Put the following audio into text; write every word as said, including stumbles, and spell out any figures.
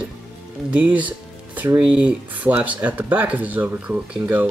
These three flaps at the back of his overcoat can go.